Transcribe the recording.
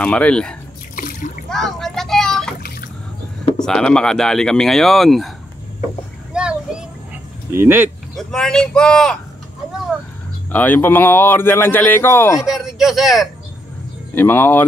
Maril. Nang, ang laki ah. Sana makadali kami ngayon. Nang, di. Init. Good morning po! Ano? Ah, yung po mga order ng Chaleco. Driver ni Joseph. Yung mga order.